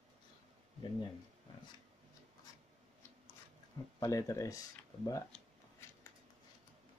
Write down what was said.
Ganyan. Pa letter S. Baba.